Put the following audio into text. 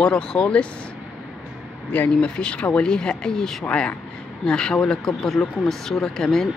خالص، يعني مفيش حواليها اي شعاع. أنا هحاول أكبر لكم الصورة كمان.